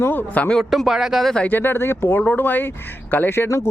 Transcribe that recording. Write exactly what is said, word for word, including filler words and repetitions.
സമയം ഒട്ടും പാഴാക്കാതെ സൈച്ചേട്ടന്റെ അടുത്തേക്ക് പോൾ റോഡുമായി കലേഷേട്ടനും.